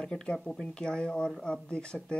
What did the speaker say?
Market cap open किया है और आप देख सकते हैं।